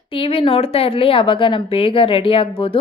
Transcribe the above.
TV ನೋಡ್ತಾ ಇರಲಿ, ಆವಾಗ ನಾವು ಬೇಗ ರೆಡಿ ಆಗ್ಬೋದು.